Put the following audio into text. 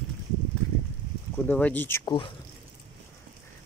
Куда водичку.